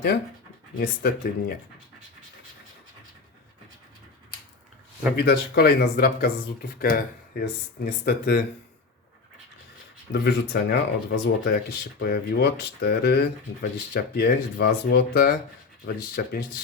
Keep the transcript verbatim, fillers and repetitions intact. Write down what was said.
Nie? Niestety nie. Jak widać, kolejna zdrapka za złotówkę jest niestety do wyrzucenia. O, dwa złote jakieś się pojawiło. cztery, dwadzieścia pięć, dwa złote, dwadzieścia pięć.